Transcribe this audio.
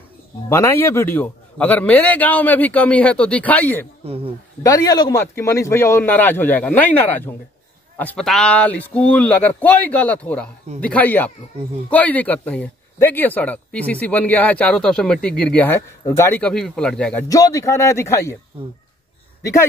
बनाइए वीडियो, अगर मेरे गांव में भी कमी है तो दिखाइए। डरिए लोग मत कि मनीष भैया वो नाराज हो जाएगा, नहीं नाराज होंगे। अस्पताल, स्कूल, अगर कोई गलत हो रहा है दिखाइए आप लोग, कोई दिक्कत नहीं है। देखिए सड़क पीसीसी बन गया है, चारों तरफ से मिट्टी गिर गया है, गाड़ी कभी भी पलट जाएगा। जो दिखाना है दिखाइए, दिखाइए।